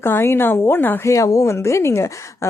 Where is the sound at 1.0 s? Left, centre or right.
Left.